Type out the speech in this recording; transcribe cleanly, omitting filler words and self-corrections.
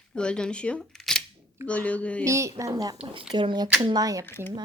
Böyle dönüşüyor. Böyle görüyor. Bir ben de yapmak istiyorum. Yakından yapayım ben.